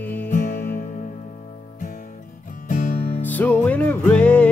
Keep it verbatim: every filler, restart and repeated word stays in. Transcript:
So when it rains.